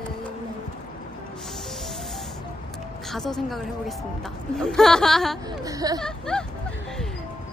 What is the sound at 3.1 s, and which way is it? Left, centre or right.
Speech, centre.